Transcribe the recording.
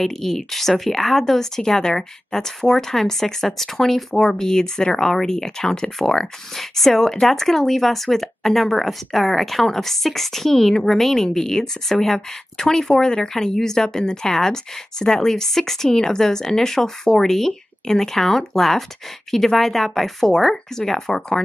Each. So if you add those together, that's 4 times 6, that's 24 beads that are already accounted for. So that's going to leave us with a number of, or a count of 16 remaining beads. So we have 24 that are kind of used up in the tabs. So that leaves 16 of those initial 40 in the count left. If you divide that by 4, because we got 4 corners,